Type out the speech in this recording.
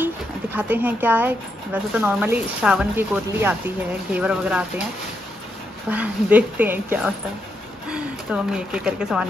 दिखाते हैं क्या है। वैसे तो नॉर्मली श्रावण की कोतली आती है, घेवर वगैरह आते हैं, पर देखते हैं क्या होता है। तो मम्मी एक एक करके सामान।